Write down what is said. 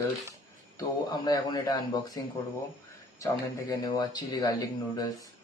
তো আমরা এখন এটা আনবক্সিং করব, চাউমিন থেকে নেওয়া chilli garlic noodles.